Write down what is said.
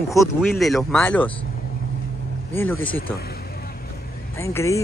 Un Hot Wheel de los malos. Miren lo que es esto. Está increíble.